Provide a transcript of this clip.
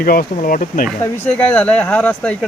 गाव असं तुम्हाला वाटत नाही का? आता विषय काय झालाय, हा रस्ता इकडे.